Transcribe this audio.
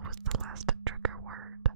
Was the last trigger word?